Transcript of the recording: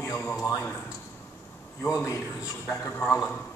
Alignment. Your leaders, Rebecca Garland,